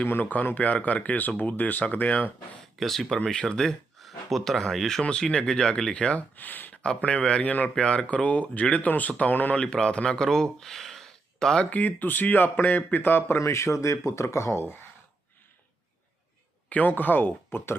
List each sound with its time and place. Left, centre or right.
0.1 s a man's voice: left
2.7 s speech: centre
3.2 s speech: centre
4.0 s a sound: centre
4.6 s speech: centre
6.3 s a man's voice: left
7.0 s a man's voice: left
9.7 s speech: centre
11.6 s a man's voice: left
13.4 s speech: left
16.6 s a man's voice: left